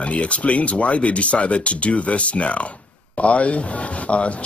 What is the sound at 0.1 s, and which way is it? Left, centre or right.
Speech, left.